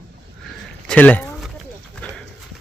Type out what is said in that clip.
છેલ્લે.